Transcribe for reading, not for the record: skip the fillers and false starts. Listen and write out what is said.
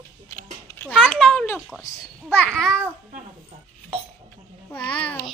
हात लावू नकोस. वाव. वाव.